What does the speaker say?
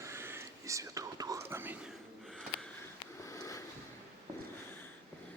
І Святого Духа. Амінь.